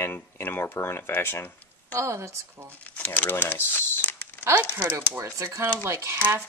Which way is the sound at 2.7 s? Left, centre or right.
Left.